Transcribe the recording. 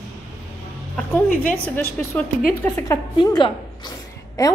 A convivência das pessoas aqui dentro com essa caatinga é